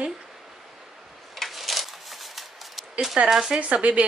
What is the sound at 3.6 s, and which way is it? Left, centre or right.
Speech, right.